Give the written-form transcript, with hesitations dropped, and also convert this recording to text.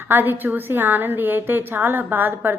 అది చూసి ఆనంది అయితే చాలా బాధపడుతుంది.